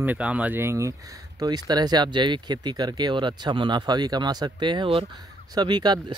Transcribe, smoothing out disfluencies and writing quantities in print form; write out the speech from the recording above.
में काम आ जाएंगी। तो इस तरह से आप जैविक खेती करके और अच्छा मुनाफा भी कमा सकते हैं और सभी का।